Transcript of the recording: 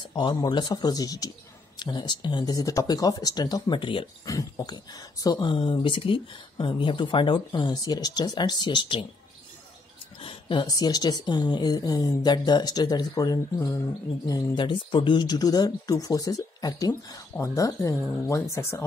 Or modulus of rigidity. This is the topic of strength of material. Okay, so basically we have to find out shear stress and shear strain. Shear stress is that the stress that is produced due to the two forces acting on the one section.